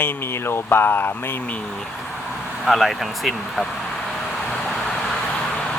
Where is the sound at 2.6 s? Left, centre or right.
Centre.